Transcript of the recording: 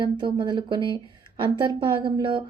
మొదలుకొని అంతర్భాగంలో.